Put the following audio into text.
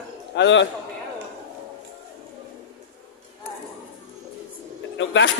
À rồi. Động tác.